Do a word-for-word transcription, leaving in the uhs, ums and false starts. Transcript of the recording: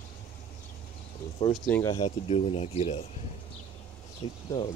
The first thing I have to do when I get up is take the dog.